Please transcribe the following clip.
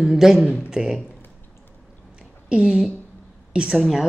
Contundente y soñador.